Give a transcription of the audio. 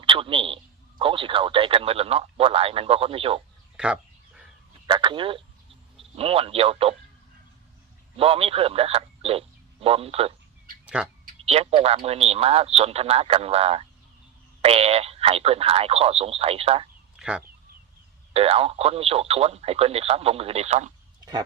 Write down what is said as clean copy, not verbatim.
ชุดนี้คงสิเข้าใจกันหมดแล้วเนาะ บ่หลายแม่นบ่คนมีโชค ครับ ก็คือม้วนเดียวจบ บ่มีเพิ่มนะครับ เลขบ่มีเพิ่ม ครับ เพียงแต่ว่ามื้อนี้มาสนทนากันว่า แปลให้เพิ่นหายข้อสงสัยซะ ครับ เอา คนมีโชคทวนให้เพิ่นได้ฟัง ผมก็สิได้ฟัง ครับ